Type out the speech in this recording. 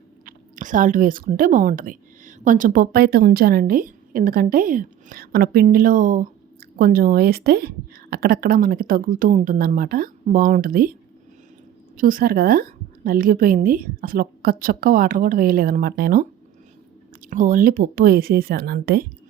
Salt వేసుకుంటే బాగుంటుంది. కొంచెం పప్పు అయితే ఉంచానండి, ఎందుకంటే మన పిండిలో కొంచెం వేస్తే అక్కడక్కడ మనకి తగులుతూ ఉంటుందన్నమాట, బాగుంటుంది. చూసారు కదా, నలిగిపోయింది. అసలు ఒక్క చుక్క వాటర్ కూడా వేయలేదన్నమాట నేను, ఓన్లీ పప్పు వేసేసాను అంతే.